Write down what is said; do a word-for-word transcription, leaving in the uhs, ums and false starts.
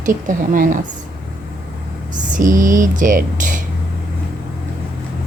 ঠিক থাকে minus C Z.